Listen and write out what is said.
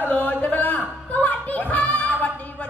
เลยใช่ไหมล่ะ สวัสดีค่ะ สวัสดี